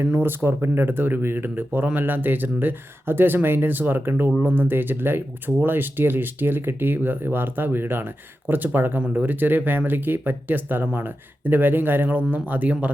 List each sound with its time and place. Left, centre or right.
0.0 s speech: right